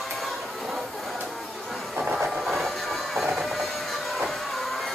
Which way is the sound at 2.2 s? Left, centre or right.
Centre.